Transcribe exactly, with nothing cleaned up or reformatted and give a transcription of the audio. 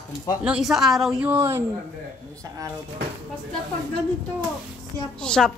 Nung isang araw yun. Isang araw po. Basta pag ganito, siya po. Siya.